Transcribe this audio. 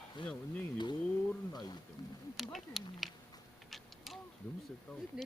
왜냐면 은영이 요런 나이기 때문에. 두 번째 했네. 너무 셌다고.